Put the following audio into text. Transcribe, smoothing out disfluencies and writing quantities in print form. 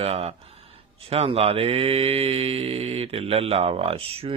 ချမ်းသာတယ်တဲ့လက်လာပါရွှ